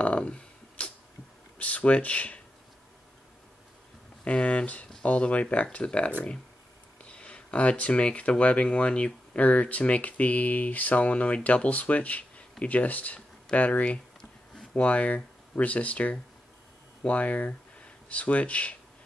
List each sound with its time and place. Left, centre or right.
0.0 s a sound: left
1.6 s speech: left
4.2 s speech: left